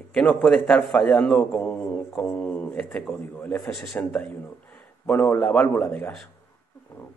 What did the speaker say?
¿Qué nos puede estar fallando con este código, el F61? Bueno, la válvula de gas.